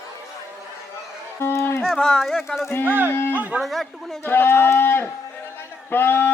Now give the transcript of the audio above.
এ ভাই, এ কালো সরে যা একটুকুনি এই জায়গাটা ছাড়। 4, 5।